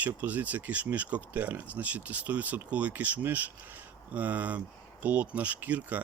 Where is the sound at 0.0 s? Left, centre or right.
Centre.